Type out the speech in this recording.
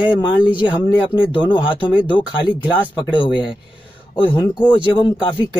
मान लीजिए हमने अपने दोनों हाथों में दो खाली गिलास पकड़े हुए हैं और उनको जब हम काफ़ी।